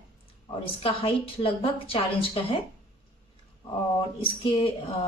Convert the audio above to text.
और इसका हाइट लगभग 4 इंच का है और इसके